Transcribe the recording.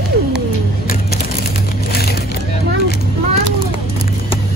Mommy.